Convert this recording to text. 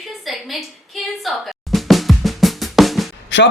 Segment খেল সকার। সব।